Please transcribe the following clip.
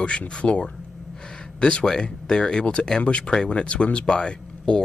Ocean floor. This way, they are able to ambush prey when it swims by or